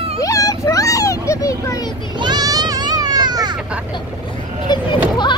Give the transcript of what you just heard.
We are trying to be crazy. Yeah! This is